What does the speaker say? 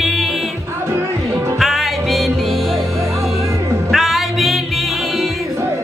I believe. I believe.